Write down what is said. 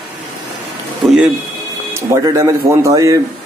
तो ये water damage phone था, ये।